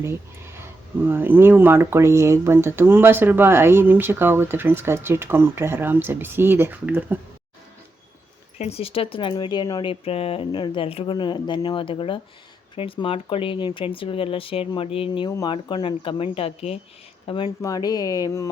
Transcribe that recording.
ನೀವು ಮಾಡ್ಕೊಳ್ಳಿ, ಹೇಗೆ ಬಂತು. ತುಂಬ ಸುಲಭ, 5 ನಿಮಿಷಕ್ಕೆ ಆಗುತ್ತೆ ಫ್ರೆಂಡ್ಸ್. ಕಚ್ಚಿಟ್ಕೊಂಬಿಟ್ರೆ ಆರಾಮ್ಸೆ. ಬಿಸಿ ಇದೆ ಫುಲ್ಲು. ಫ್ರೆಂಡ್ಸ್, ಇಷ್ಟೊತ್ತು ನನ್ನ ವಿಡಿಯೋ ನೋಡಿದ ಎಲ್ರಿಗೂ ಧನ್ಯವಾದಗಳು. ಫ್ರೆಂಡ್ಸ್, ಮಾಡ್ಕೊಳ್ಳಿ, ನಿಮ್ಮ ಫ್ರೆಂಡ್ಸ್ಗಳಿಗೆಲ್ಲ ಶೇರ್ ಮಾಡಿ. ನೀವು ಮಾಡ್ಕೊಂಡು ನನ್ನ ಕಮೆಂಟ್ ಹಾಕಿ, ಕಮೆಂಟ್ ಮಾಡಿ.